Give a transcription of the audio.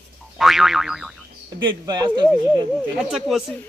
দেন ভাই, আজকে কিছু দিয়ে দিন। আচ্ছা কষি।